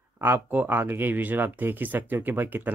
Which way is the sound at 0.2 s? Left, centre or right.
Right.